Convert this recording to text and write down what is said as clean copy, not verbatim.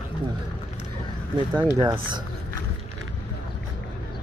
Metan gaz.